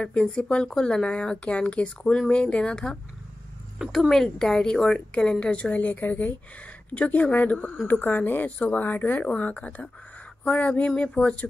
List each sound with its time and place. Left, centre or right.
0.0 s speech: left
4.1 s speech: centre
4.9 s speech: left
5.8 s speech: left
6.9 s speech: left
8.2 s speech: left
8.5 s speech: left
8.7 s speech: left
9.4 s speech: left